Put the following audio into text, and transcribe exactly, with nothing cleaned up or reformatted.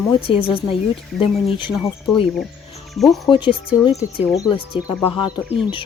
Емоції зазнають демонічного впливу. Бог хоче зцілити ці області та багато іншого.